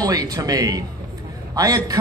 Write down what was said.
To me. I had